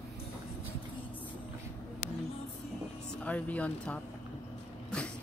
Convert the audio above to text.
And it's RV on top.